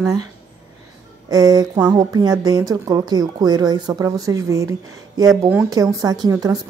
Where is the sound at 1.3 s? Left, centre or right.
Centre.